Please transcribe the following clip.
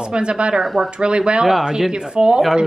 Tablespoons of butter. It worked really well. Yeah, keep you full.